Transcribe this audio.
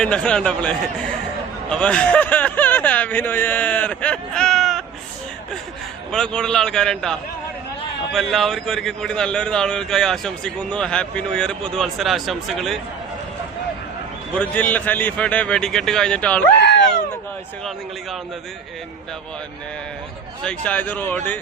കണ്ടപ്പോളേ. അപ്പൊ happy new year. നമ്മളെ കൂടുതലുള്ള ആൾക്കാരുണ്ടാ. അപ്പൊ എല്ലാവർക്കും ഒരിക്കൽ കൂടി നല്ലൊരു നാളുകൾക്കായി ആശംസിക്കുന്നു. Happy new year, പുതുവത്സര ആശംസകള്. ബുർജിൽ ഖലീഫയുടെ വെടിക്കെട്ട് കഴിഞ്ഞിട്ട് ആൾക്കാർ പോകുന്ന കാഴ്ചകളാണ് നിങ്ങൾ ഈ കാണുന്നത്. എന്റെ പൊന്നെ, Sheikh Zayed road.